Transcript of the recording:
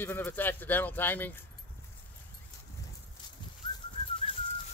Even if it's accidental timing.